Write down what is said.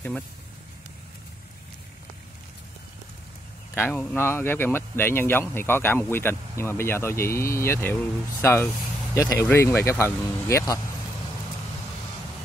Cây mít. Cả nó ghép cây mít để nhân giống thì có cả một quy trình, nhưng mà bây giờ tôi chỉ giới thiệu sơ, giới thiệu riêng về cái phần ghép thôi.